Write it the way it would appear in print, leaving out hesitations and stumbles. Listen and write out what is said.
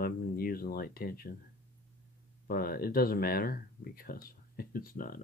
I've been using light tension, but it doesn't matter because it's not.